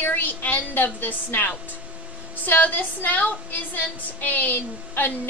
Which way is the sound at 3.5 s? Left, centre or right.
Left.